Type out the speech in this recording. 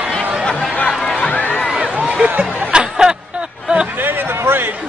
Today in the parade,